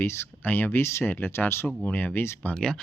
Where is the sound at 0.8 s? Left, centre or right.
Left.